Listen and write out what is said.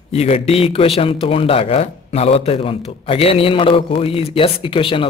ಈಗ D equation ತೊಗೊಂಡಾಗ 45 ಬಂತು. ಅಗೇನ್ ಏನು ಮಾಡಬೇಕು? ಈ ಎಸ್ ಇಕ್ವೇಶನ್.